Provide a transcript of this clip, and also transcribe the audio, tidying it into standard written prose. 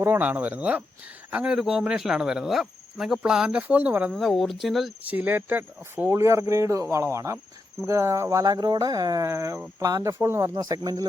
ബോറോണാണ് വരുന്നത്. അങ്ങനെ ഒരു കോമ്പിനേഷനിലാണ് വരുന്നത്. നമുക്ക് പ്ലാന്റഫോൾ എന്ന് പറയുന്നത് original chelated foliar grade വളമാണ്. നമുക്ക് വലാഗ്രോയുടെ പ്ലാന്റഫോൾ എന്ന് പറയുന്ന സെഗ്മെൻറ്റിൽ